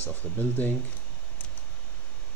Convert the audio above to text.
Of the building.